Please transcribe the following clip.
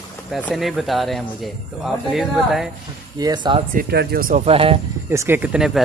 पैसे नहीं बता रहे हैं मुझे, तो आप प्लीज़ बताएं ये 7 सीटर जो सोफ़ा है इसके कितने पैसे।